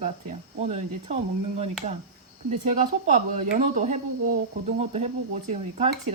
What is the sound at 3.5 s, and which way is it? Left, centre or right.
Speech, right.